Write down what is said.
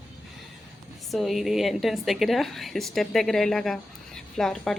So ఇది entrance దగ్గర step దగ్గర ఇలాగా ఫ్లవర్ పాట్.